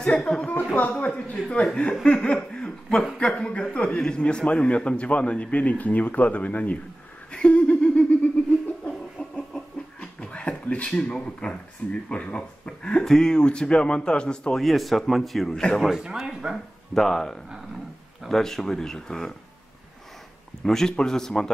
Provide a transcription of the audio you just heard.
Я это буду выкладывать, учитывая, как мы готовили. Я смотрю, у меня там диван, они беленькие, не выкладывай на них. Давай отключи новый кадр, сними, пожалуйста. У тебя монтажный стол есть, отмонтируешь, давай. Снимаешь, да? Да. А, ну, давай. Дальше вырежет уже. Научись пользоваться монтажным.